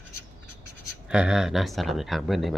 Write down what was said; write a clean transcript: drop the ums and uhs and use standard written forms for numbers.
55 นะสำหรับในทางเบิ้ลใน